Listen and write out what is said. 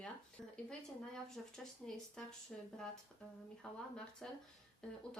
I wyjdzie na jaw, że wcześniej starszy brat Michała, Marcel, utopił.